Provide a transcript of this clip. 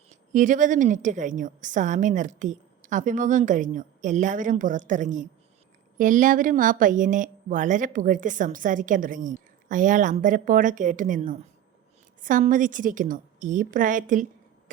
20 minute കഴിഞ്ഞു. സ്വാമി നിർത്തി. അഭിമുഖം കഴിഞ്ഞു. എല്ലാവരും പുറത്തിറങ്ങി. എല്ലാവരും ആ പയ്യനെ വളരെ പുകഴ്ത്തി സംസാരിക്കാൻ തുടങ്ങി. അയാൾ അമ്പരപ്പോടെ കേട്ടുനിന്നു. സമ്മതിച്ചിരിക്കുന്നു. ഈ പ്രായത്തിൽ.